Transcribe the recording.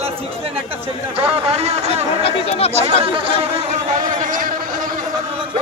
যারা দাঁড়িয়ে আছে।